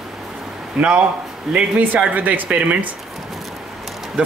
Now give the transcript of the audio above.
Now let me start with the experiments. The